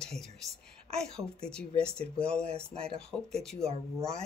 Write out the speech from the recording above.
Taters. I hope that you rested well last night. I hope that you are